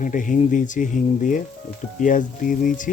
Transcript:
একটা হিং দিয়েছি, হিং দিয়ে একটু পেঁয়াজ দিয়ে দিয়েছি।